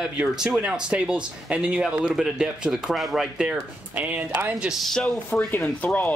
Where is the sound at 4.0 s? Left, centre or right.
Right.